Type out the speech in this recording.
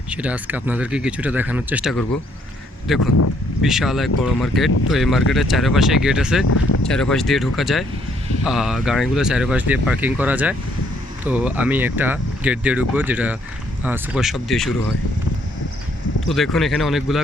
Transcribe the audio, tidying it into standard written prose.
সেটা আজকে আপনাদেরকে কিছুটা দেখানোর চেষ্টা করব। দেখুন, বিশাল এক বড় মার্কেট। তো এই মার্কেটের চারপাশে গেট আছে, চারপাশ দিয়ে ঢোকা যায়, গাড়িগুলো চারপাশ দিয়ে পার্কিং করা যায়। তো আমি একটা গেট দিয়ে ঢুকবো, যেটা সুপার শপ দিয়ে শুরু হয়। তো দেখুন, এখানে অনেকগুলা।